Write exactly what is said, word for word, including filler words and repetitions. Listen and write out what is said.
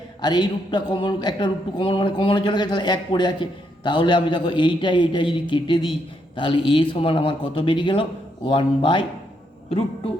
আর এই রুটটা কমন, একটা root two common মানে কমনে চলে গেছে, তাহলে এক পড়ে আছে। তাহলে আমি দেখো এইটা এইটা যদি কেটে দিই, তাহলে এ সমান আমার কত বেরিয়ে গেল? One by root two.